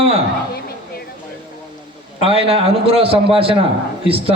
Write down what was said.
ఆయన అనుగ్రహ సంభాషణ ఇస్తారు.